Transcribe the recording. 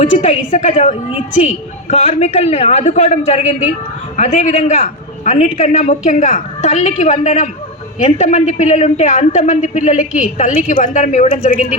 ఉచిత ఇసుక ఇచ్చి కార్మికుల్ని ఆదుకోవడం జరిగింది. అదేవిధంగా అన్నిటికన్నా ముఖ్యంగా తల్లికి వందనం, ఎంతమంది పిల్లలుంటే అంతమంది పిల్లలకి తల్లికి వందనం ఇవ్వడం జరిగింది.